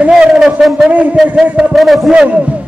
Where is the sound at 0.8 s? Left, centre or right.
Right.